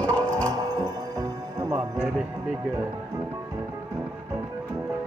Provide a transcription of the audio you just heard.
Come on, baby, be good.